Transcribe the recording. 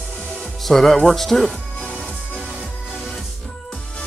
So that works too.